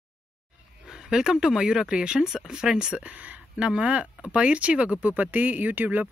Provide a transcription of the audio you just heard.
Welcome to Mayura Creations. Friends, நம்ம பயிற்சி வகுப்பு பற்றி யூடியூப்பில்.